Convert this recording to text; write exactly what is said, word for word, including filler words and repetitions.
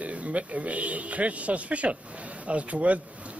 Create suspicion as to what.